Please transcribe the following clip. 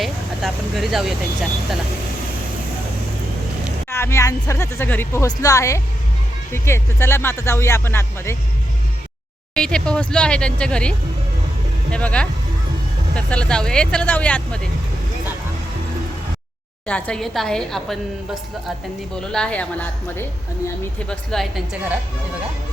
आता आपण घरी जाऊया त्यांच्या. चला, आम्ही अन्सर त्याच्या घरी पोहोचलो आहे. ठीक आहे, तर चला मग आता जाऊया आपण आतमध्ये. इथे पोहोचलो आहे त्यांच्या घरी, हे बघा. तर चला जाऊया, ए चला जाऊया आतमध्ये. चाचा येत आहे, आपण बसलो, त्यांनी बोलवलं आहे आम्हाला आतमध्ये आणि आम्ही इथे बसलो आहे त्यांच्या घरात. हे बघा.